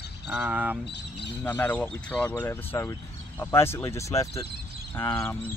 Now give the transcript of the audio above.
No matter what we tried, whatever. So I basically just left it.